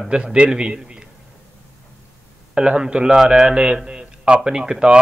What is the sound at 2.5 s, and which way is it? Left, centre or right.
A man's voice, centre.